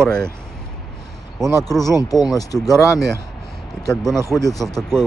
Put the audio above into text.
Он окружен полностью горами и как бы находится в такой